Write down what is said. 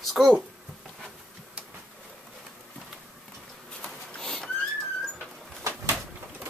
Scoot.